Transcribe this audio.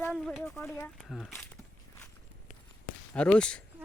हाँ। आरुष।